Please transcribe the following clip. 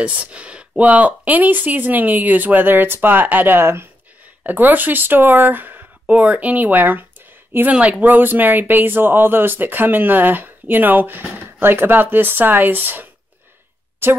Well, any seasoning you use, whether it's bought at a grocery store or anywhere, even like rosemary, basil, all those that come in the, you know, like about this size, to